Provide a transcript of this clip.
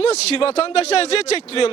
Olmaz ki, vatandaşa eziyet çektiriyorlar.